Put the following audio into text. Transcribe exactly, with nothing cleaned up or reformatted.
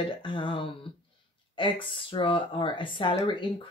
Um, extra or a salary increase.